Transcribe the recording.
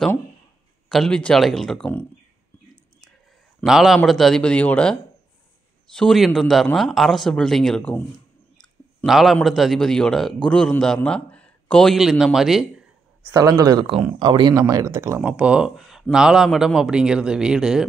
கல்விச்சாலைகள் இருக்கும். நாலாம் இடத்து அதிபதியோட சூரியன் இருந்தார்னா அரசு பில்டிங் இருக்கும். நாலாம் இடத்து அதிபதியோட குரு இருந்தார்னா கோயில், இந்த மாதிரி ஸ்தலங்கள் இருக்கும் அப்படின்னு நம்ம எடுத்துக்கலாம். அப்போது நாலாம் இடம் அப்படிங்கிறது வீடு.